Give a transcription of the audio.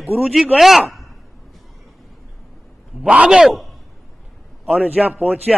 ગુરુજી ગયા, ભાગો. અને જ્યાં પહોંચ્યા.